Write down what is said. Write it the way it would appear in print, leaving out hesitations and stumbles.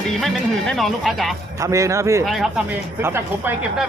ดีไม่เหม็นหืนแน่นอนลูกค้าจ๋า ทำเองนะพี่ ใช่ครับทำเองซื้อจากผมไปเก็บได้